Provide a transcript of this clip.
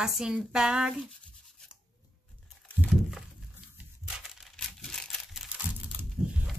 Bag.